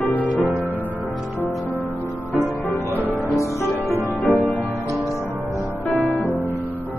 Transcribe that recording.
The blood of Christ shed for you.